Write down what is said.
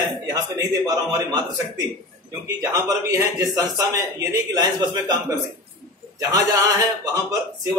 यहाँ पे नहीं दे पा रहा हूँ हमारी मातृशक्ति, क्योंकि जहाँ पर भी है, जिस संस्था में, ये नहीं कि लायंस बस में काम कर रहे हैं, जहाँ जहाँ है वहां पर सेवा।